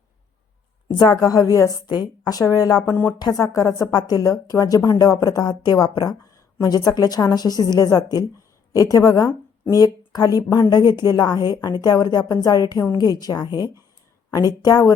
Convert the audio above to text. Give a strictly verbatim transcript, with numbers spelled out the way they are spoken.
जागा हवी असते. अशा वेळेला आपण मोठ्याच आकाराचं पातेलं किंवा जे भांडं वापरत आहात ते वापरा, म्हणजे चकल्या छान असे शिजले जातील. येथे बघा, मी एक खाली भांडं घेतलेलं आहे आणि त्यावरती आपण जाळी ठेवून घ्यायची आहे आणि त्यावर.